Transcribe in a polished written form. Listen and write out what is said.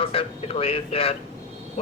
কাছে হয়ে যায়।